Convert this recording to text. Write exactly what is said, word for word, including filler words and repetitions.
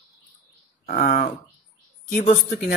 কি বস্তু কিনা।